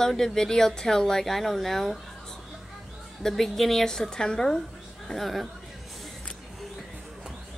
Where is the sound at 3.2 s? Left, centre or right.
Centre.